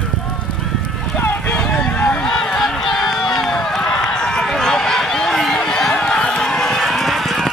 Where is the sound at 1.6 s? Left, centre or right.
Left.